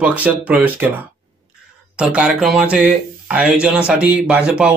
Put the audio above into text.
पक्षात प्रवेश केला. तर कार्यक्रमाचे आयोजनासाठी भाजपा.